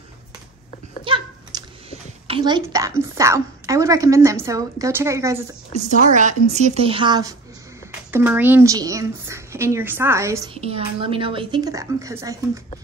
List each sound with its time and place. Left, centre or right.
1.0 s a child's voice: centre
5.7 s a woman's voice: right